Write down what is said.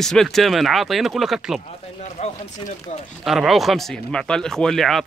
بالنسبة للثمن عاطينك ولا كتطلب؟ عاطينا 54 البرش. 54 معطى الاخوان اللي عاطي.